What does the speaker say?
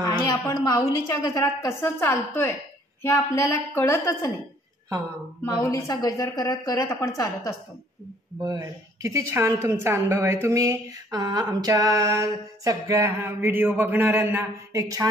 आणि आपण माऊलीच्या गजरात कसं चालतोय हे आपल्याला कळतच नाही. माऊलीचा गजर करत करत आपण चालत असतो. बर, किती छान तुमचा अनुभव आहे. तुम्ही आमच्या सगळ्या व्हिडिओ बघणाऱ्यांना एक छान.